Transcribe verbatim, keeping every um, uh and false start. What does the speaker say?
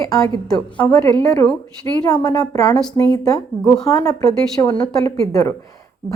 ಆಗಿತ್ತು. ಅವರೆಲ್ಲರೂ ಶ್ರೀರಾಮನ ಪ್ರಾಣ ಸ್ನೇಹಿತ ಗುಹಾನ ಪ್ರದೇಶವನ್ನು ತಲುಪಿದ್ದರು.